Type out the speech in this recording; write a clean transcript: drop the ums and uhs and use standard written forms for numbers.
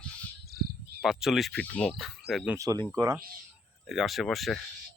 45 fit মুখ, একদম সোলিং করা। এই যে আশেপাশে।